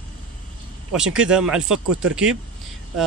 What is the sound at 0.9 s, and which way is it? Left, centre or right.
Speech, centre.